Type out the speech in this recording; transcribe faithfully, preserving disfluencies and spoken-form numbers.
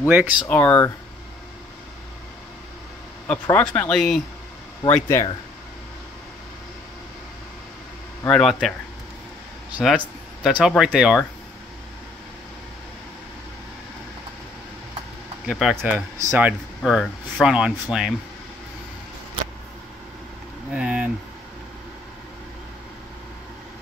Wicks are approximately right there. Right about there. So that's that's how bright they are. Get back to side or front on flame. And